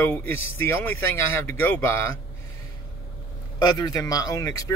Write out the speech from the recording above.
So it's the only thing I have to go by other than my own experience.